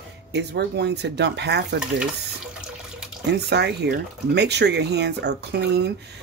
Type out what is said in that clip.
Is we're going to dump half of this inside here. Make sure your hands are clean.